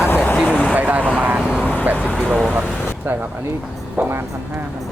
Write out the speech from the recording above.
ชาร์จแบตที่หนึ่งไปได้ประมาณ 80 กิโลครับ ใช่ครับ อันนี้ประมาณ1,500